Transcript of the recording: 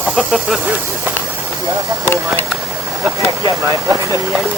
เสือสักโลหน่อย แก้เครียดหน่อย มีไอ้นี่